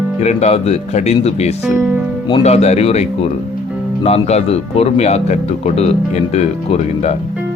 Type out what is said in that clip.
இரண்டாவது கடிந்து பேசு, மூன்றாவது அறிவுரை கூறு, நான்காவது பொறுமையாக கற்றுக்கொடு என்று கூறுகின்றார்.